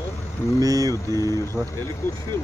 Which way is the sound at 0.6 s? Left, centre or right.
Right.